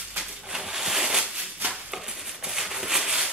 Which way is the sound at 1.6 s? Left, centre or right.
Right.